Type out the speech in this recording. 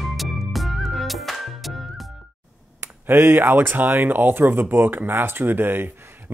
Hey, Alex Heyne, author of the book, Master the Day.